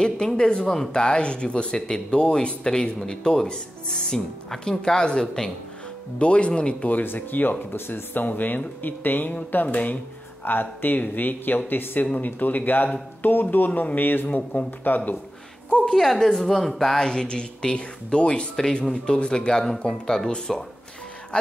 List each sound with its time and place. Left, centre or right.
0.0 s speech: centre
6.1 s speech: left
7.0 s speech: left
14.8 s speech: left
15.8 s speech: centre
17.0 s speech: centre